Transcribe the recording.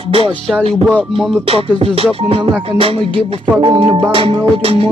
What, shawty, what, motherfuckers is up in the like I don't give a fuck on the bottom of the.